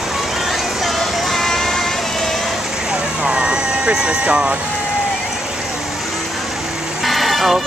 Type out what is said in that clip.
Aw, Christmas dog. Oh,